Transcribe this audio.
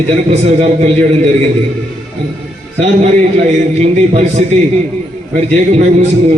జనప్రసాద్ గారు తెలియజేయడం జరిగింది. సార్ మరి ఇట్లుంది పరిస్థితి, మరి జేకబ్.